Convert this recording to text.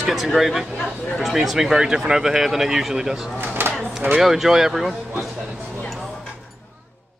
Biscuits and gravy, which means something very different over here than it usually does. There we go, enjoy everyone.